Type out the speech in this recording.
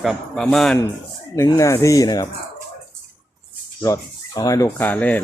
กับประมาณ1 นาทีนะครับ รถเอาให้ลูกค้าเล่